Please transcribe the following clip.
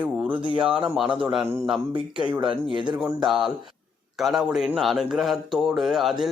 உறுதியான மனதுடன் நம்பிக்கையுடன் எதிர்கொண்டால் கடவுளின் அனுகிரகத்தோடு அதில்.